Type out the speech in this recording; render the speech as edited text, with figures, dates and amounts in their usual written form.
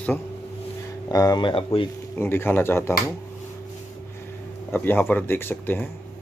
तो मैं आपको एक दिखाना चाहता हूँ, आप यहाँ पर देख सकते हैं।